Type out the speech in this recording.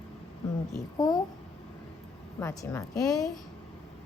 옮기고 마지막에.